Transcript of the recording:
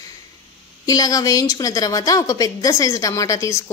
ఇలాగా వేయించుకున్న తర్వాత ఒక పెద్ద సైజు టమాటా.